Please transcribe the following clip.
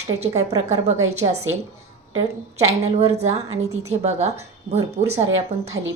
नाश्त्याचे काय प्रकार बघायचे असेल तर चॅनलवर जा आणि तिथे बघा, भरपूर सारे आपण थाली.